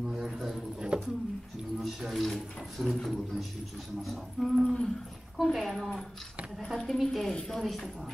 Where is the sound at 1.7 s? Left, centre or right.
Centre.